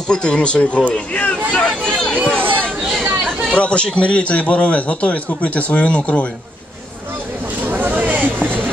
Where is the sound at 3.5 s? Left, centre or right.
Left.